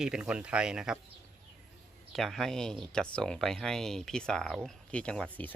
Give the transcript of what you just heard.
ที่เป็นคนไทยนะครับ จะให้จัดส่งไปให้พี่สาวที่จังหวัดศรีสะ